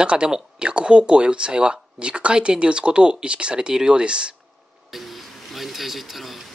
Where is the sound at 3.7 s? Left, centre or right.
Right.